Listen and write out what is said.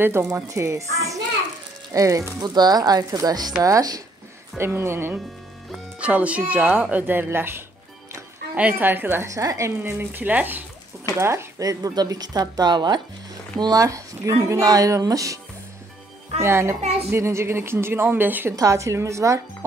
Ve domates. Anne. Evet, bu da arkadaşlar Emine'nin çalışacağı ödevler. Evet arkadaşlar, Emine'ninkiler bu kadar. Ve burada bir kitap daha var. Bunlar gün gün ayrılmış. Yani birinci gün, ikinci gün, 15 gün tatilimiz var.